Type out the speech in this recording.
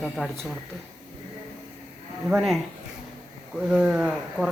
അടിച്ചു കൊടുത്ത് ഇവനെ ഇത്.